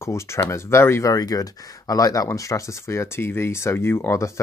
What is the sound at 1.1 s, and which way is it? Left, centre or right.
Speech, left.